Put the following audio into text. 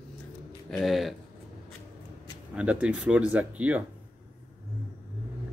Ainda tem flores aqui, ó.